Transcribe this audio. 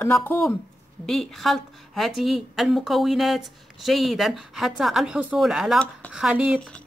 نقوم بخلط هذه المكونات جيدا حتى الحصول على خليط.